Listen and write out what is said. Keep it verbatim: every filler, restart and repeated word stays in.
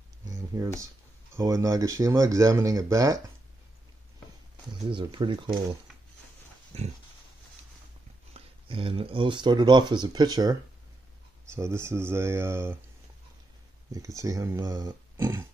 And here's Owa Nagashima examining a bat. These are pretty cool. And O started off as a pitcher, so this is a, uh, you can see him uh,